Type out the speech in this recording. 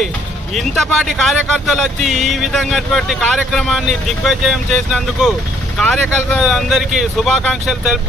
ఇంతపాటి కార్యకర్తలు వచ్చి ఈ విధంగా కార్యక్రమాన్ని దిగ్విజయం చేసినందుకు కార్యకర్తలందరికీ శుభాకాంక్షలు.